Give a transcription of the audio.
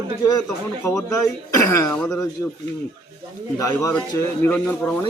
দিকে তখন খবর দেয় আমাদের ওই যে ড্রাইভার হচ্ছে নিরঞ্জন পরামানিক।